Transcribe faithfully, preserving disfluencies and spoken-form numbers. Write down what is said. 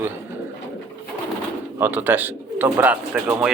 O, to też, to brat tego mojego.